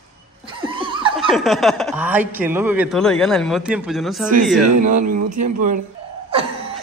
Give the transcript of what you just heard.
Ay, qué loco que todos lo digan al mismo tiempo, yo no sabía. Sí, no, al mismo tiempo, ¿verdad?